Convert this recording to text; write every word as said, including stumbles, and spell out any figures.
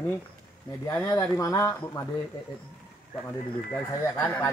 Ini medianya dari mana, Bu Made? Eh, eh, Pak Made dulu. Dari saya kan, Pak.